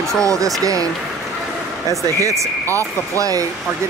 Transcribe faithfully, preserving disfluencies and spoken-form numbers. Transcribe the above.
Control of this game as the hits off the play are getting.